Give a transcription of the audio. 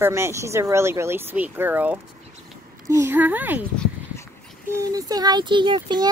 She's a really, really sweet girl. Hi. You want to say hi to your fans?